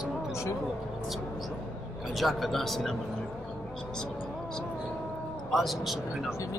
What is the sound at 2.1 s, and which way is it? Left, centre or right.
Speech, centre.